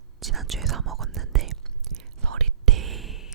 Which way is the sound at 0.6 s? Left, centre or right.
Right.